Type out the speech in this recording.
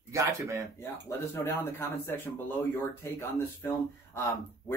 Gotcha, man. Yeah, let us know down in the comment section below your take on this film. Where